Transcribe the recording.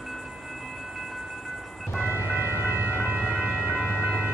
(no speech)